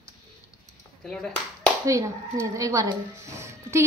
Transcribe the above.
ᱪᱚᱞᱚ ᱱᱚᱰᱮ᱾ ᱦᱩᱭᱱᱟ, ᱱᱤᱭᱟᱹ ᱫᱚ ᱮᱠᱵᱟᱨ ᱨᱮᱜᱮ᱾ ᱴᱷᱤᱠ᱾